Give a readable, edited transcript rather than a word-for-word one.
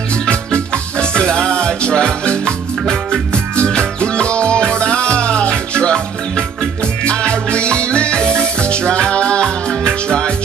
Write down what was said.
I said I try. Good Lord, I try. I really try, try.